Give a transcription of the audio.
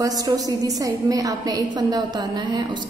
first row सीधी side में आपने एक फंदा उतारना है, उसके